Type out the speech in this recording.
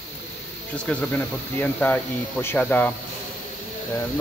Wszystko jest zrobione pod klienta i posiada.